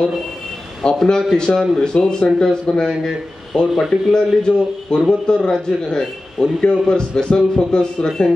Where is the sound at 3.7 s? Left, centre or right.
Centre.